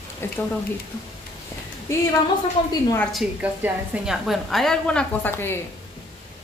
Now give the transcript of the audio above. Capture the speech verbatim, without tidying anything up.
Estos rojitos. Y vamos a continuar, chicas, ya enseñar. Bueno, hay alguna cosa que